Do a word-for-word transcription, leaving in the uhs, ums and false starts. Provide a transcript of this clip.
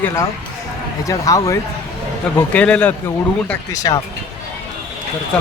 गेला ह्याच्यात हा वय तर भोकेलेलं उडवून टाकते शाप. तर चला.